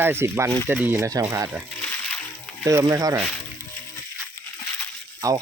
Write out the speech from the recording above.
ได้ 10 วันจะดีนะช่างพาดอะ เติมให้เขาหน่อย เอา